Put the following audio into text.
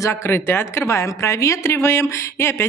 Закрытый. Открываем, проветриваем и опять.